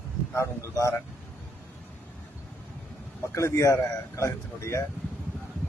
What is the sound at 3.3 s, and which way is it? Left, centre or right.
Speech, left.